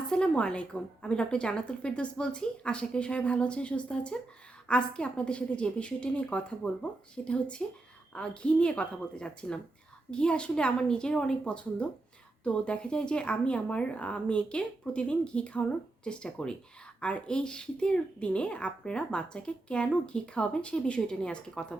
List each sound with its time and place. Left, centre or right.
0.1 s a woman's voice: centre